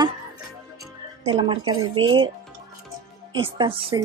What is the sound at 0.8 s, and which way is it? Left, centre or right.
Music, centre.